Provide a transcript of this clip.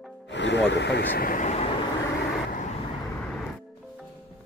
이동하도록 하겠습니다.